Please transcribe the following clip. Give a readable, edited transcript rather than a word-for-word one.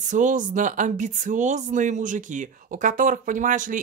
Амбициозные мужики, у которых, понимаешь ли,